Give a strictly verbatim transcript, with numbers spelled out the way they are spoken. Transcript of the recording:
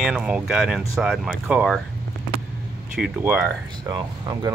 Animal got inside my car, chewed the wire. So I'm gonna